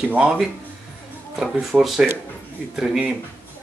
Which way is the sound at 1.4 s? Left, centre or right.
Centre.